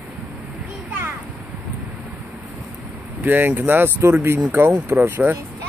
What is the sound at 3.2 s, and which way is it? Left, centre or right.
Speech, right.